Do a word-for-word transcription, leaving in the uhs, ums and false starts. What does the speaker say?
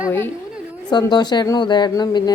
പോയി. സന്തോഷേട്ടനും ഉദയേട്ടനും പിന്നെ.